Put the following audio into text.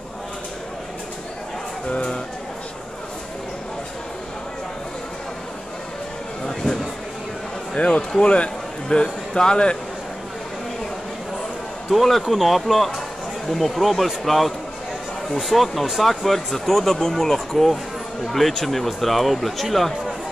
Evo, takole, da tole konopljo bomo probali spraviti povsod na vsak vrt, zato da bomo lahko oblečeni v zdrava oblačila.